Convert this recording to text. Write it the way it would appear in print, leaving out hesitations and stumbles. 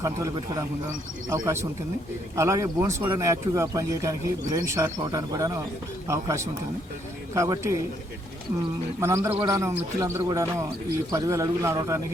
Control పెట్టుకోవడానికి అవకాశం ఉంటుంది. అలాగే బోన్స్ కూడా యాక్టివ్గా పనిచేయడానికి, బ్రెయిన్ షార్ప్ అవడానికి కూడాను అవకాశం ఉంటుంది. కాబట్టి మనందరూ కూడాను, మిత్రులందరూ కూడాను ఈ 10,000 అడుగులు నడవడానికి.